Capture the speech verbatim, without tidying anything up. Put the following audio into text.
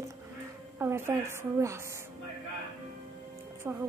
A revenge for us. For her.